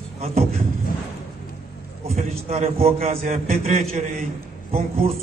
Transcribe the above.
Aduc o felicitare cu ocazia petrecerii concursului.